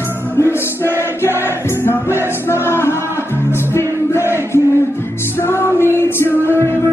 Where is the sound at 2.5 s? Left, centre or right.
Left.